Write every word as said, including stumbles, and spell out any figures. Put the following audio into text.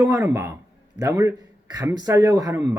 하는 마음, 남을 감싸려고 하는.